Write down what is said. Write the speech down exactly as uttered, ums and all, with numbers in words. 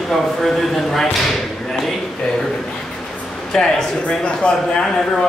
Go further than right here. You ready? Okay, everybody back. Okay, so bring the club down. Everyone.